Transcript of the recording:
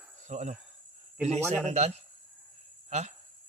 So ano? Liliis Kay mawala ng daan? Ha?